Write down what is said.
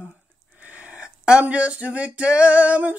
I'm just a victim of